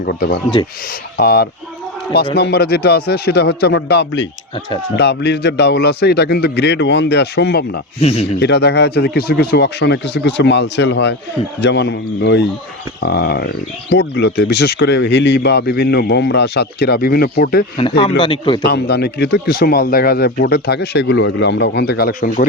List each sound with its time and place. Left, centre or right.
0.0 s speech: left
7.9 s speech: left
8.4 s speech: left
17.7 s speech: centre
18.6 s speech: left